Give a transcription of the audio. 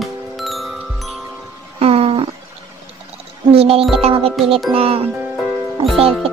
Hindi na rin kita mapipilit na mag-selfie.